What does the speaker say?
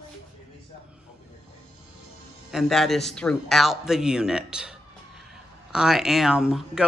And that is throughout the unit. I am